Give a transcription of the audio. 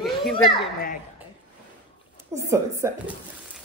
He's gonna get mad, guys. I'm so excited.